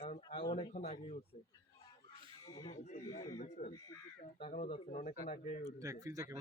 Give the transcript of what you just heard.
কারণ অনেকক্ষণ আগেই উঠছে, তাকানো যাচ্ছে না, অনেকক্ষণ আগেই উঠছে। কেমন?